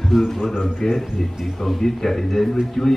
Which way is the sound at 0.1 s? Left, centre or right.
Centre.